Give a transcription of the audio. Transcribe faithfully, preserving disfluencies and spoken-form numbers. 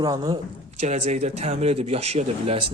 Buranı gələcəkdə təmir edib yaşaya da bilərsiniz.